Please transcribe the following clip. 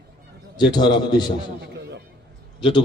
Jetharam Disha. Jetu.